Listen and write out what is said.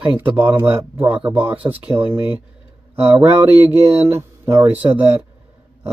Paint the bottom of that rocker box. That's killing me. Rowdy again. I already said that.